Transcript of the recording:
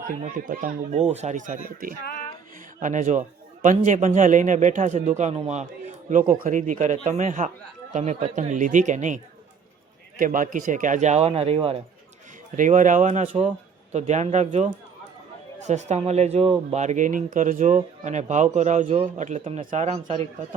મોટી મોટી પતંગો બહુ સારી સારી હતી. અને જો પંજે પંજા લઈને બેઠા છે દુકાનોમાં, લોકો ખરીદી કરે. તમે, હા, તમે પતંગ લીધી કે નહીં, કે બાકી છે, કે આજે આવવાના રવિવારે? રવિવારે આવવાના છો તો ધ્યાન રાખજો, સસ્તામાં લેજો, બાર્ગેનિંગ કરજો અને ભાવ કરાવજો, એટલે તમને સારામાં સારી પતંગ.